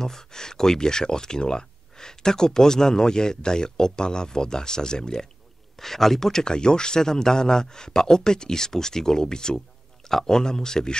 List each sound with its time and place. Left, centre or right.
0.0 s speech: centre
5.8 s speech: centre